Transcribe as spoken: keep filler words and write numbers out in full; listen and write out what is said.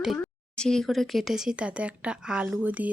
চিরি করে কেটেছি, তাতে একটা আলুও দিয়ে।